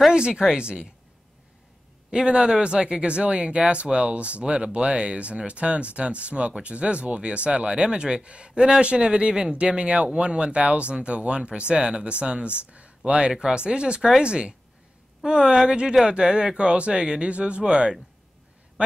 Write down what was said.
Crazy, crazy. Even though there was like a gazillion gas wells lit ablaze and there was tons and tons of smoke, which is visible via satellite imagery, the notion of it even dimming out 1/1000th of 1% of the sun's light across, it's just crazy. Oh, how could you doubt that? That Carl Sagan, he's so smart.